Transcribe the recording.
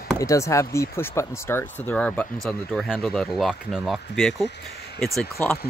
It does have the push button start, so there are buttons on the door handle that'll lock and unlock the vehicle. It's a cloth